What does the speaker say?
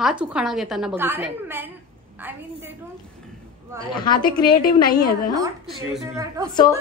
हाच उखाणा घेताना बघितलंय. कारण men, I mean, they don't. हा, ते क्रिएटिव्ह नाही आहे. Not creative at all. So.